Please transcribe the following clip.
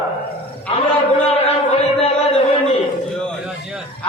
আমরা গুনার কাম করি, আল্লাহ দেখইন নি?